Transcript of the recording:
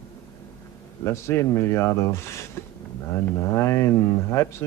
Lass sehen, Milliardo. Nein, nein, halb so.